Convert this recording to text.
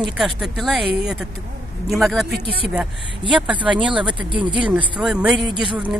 Лекарство пила и не могла прийти в себя. Я позвонила в этот день в Зеленострой, мэрию дежурную.